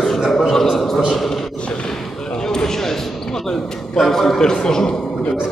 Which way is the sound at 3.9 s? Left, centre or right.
Centre.